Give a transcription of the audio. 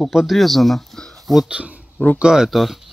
Подрезано. Вот рука это.